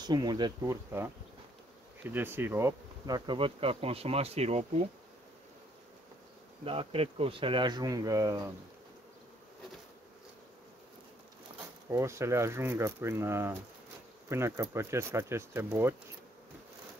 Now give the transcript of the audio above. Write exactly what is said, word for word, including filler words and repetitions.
Consumul de turtă și de sirop. Dacă văd că a consumat siropul, da, cred că o să le ajungă, o să le ajungă până, până căpăcesc aceste boci.